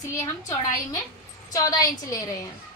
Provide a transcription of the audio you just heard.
इसलिए हम चौड़ाई में 14 इंच ले रहे हैं।